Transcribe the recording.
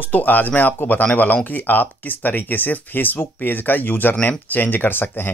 दोस्तों आज मैं आपको बताने वाला हूं कि आप किस तरीके से फेसबुक पेज का user name change कर सकते हैं।